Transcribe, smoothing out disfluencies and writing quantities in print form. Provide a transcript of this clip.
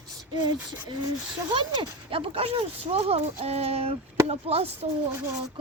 Сьогодні я покажу свого пінопластового.